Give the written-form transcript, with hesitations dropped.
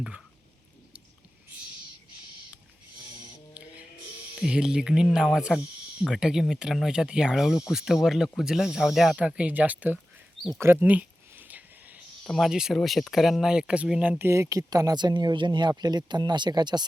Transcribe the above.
तर हे लिग्निन नावाचा घटक आहे मित्रांनो याच्यात. हे हळूहळू कुजतं, वरलं कुजलं जाऊ द्या, आता काही जास्त उकरत नाही. तर माझी सर्व शेतकऱ्यांना एकच विनंती आहे की तणाचं नियोजन हे आपल्याला तणनाशकाच्या.